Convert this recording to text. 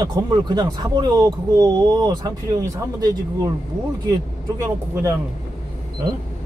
건물 그냥 사버려. 그거 상필이 형이 사면 되지. 그걸 뭐 이렇게 쪼개놓고 그냥, 어?